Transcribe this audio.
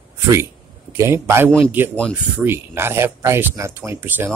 Free. Okay? Buy one, get one free. Not half price, not 20%